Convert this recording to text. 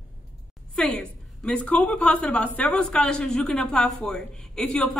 Seniors, Ms. Cooper posted about several scholarships you can apply for. If you apply